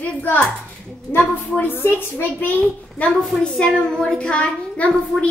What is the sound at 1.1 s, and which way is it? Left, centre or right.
Speech, centre.